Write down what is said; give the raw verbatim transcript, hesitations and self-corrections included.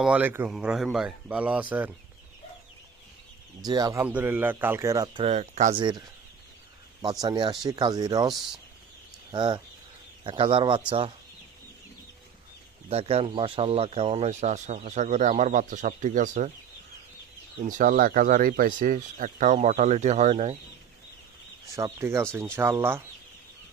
আসসালামু আলাইকুম রহিম ভাই, ভালো আছেন? জি আলহামদুলিল্লাহ। কালকে রাত্রে কাজীর বাচ্চা নিয়ে আসছি, কাজী রস, হ্যাঁ এক হাজার বাচ্চা। দেখেন মাশাল্লাহ কেমন হয়েছে। আশা আশা করি আমার বাচ্চা সব ঠিক আছে ইনশাল্লাহ। এক হাজারই পাইছি, একটাও মর্টালিটি হয় নাই, সব ঠিক আছে ইনশাল্লাহ।